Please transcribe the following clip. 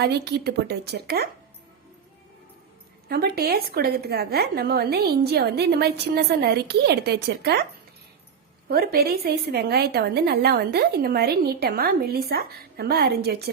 அதையும் கீத்து போட்டு வச்சுருக்கேன். நம்ம டேஸ்ட் கொடுக்கறதுக்காக நம்ம வந்து இஞ்சியை வந்து இந்த மாதிரி சின்னசாக நறுக்கி எடுத்து வச்சுருக்கேன். ஒரு பெரிய சைஸ் வெங்காயத்தை வந்து நல்லா வந்து இந்த மாதிரி நீட்டமாக மெல்லிசாக நம்ம அரிஞ்சு வச்சிருக்கேன்.